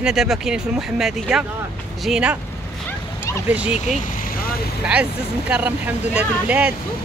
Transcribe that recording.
حنا دابا كاينين في المحمدية، جينا البلجيكي معزز مكرم الحمد لله بالبلاد.